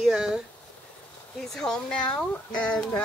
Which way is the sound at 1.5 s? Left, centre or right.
Centre.